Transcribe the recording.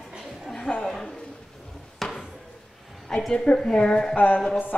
I did prepare a little song.